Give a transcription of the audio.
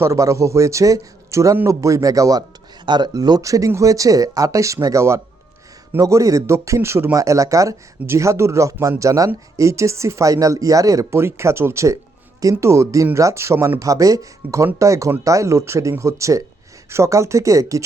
সরবরাহ হয়েছে 94 মেগাওয়াট আর লোডশেডিং হয়েছে 28 মেগাওয়াট। নগরীর দক্ষিণ সুরমা এলাকার জিহাদুর রহমান জানান, এইচএসসি ফাইনাল ইয়ারের পরীক্ষা চলছে, কিন্তু দিনরাত সমানভাবে ঘন্টায় ঘন্টায় লোডশেডিং হচ্ছে। সকাল থেকে কিছু।